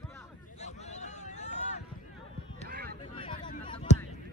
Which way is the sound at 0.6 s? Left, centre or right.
Left.